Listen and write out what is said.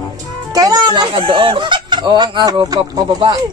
Kailangan. Lakad doon. O ang arrow, pababa.